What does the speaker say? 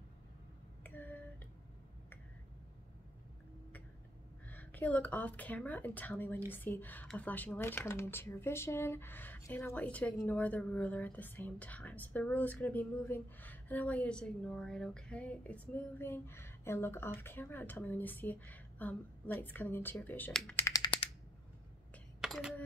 Good, good, good. Okay, look off camera and tell me when you see a flashing light coming into your vision. And I want you to ignore the ruler at the same time. So the ruler is going to be moving and I want you to just ignore it, okay? It's moving, and look off camera and tell me when you see um, lights coming into your vision. Okay, good.